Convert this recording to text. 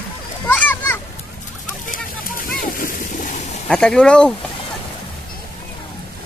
Atag lulaw.